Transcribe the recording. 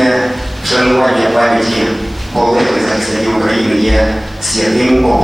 Вшанування пам'яті полеглих захисників України є святим.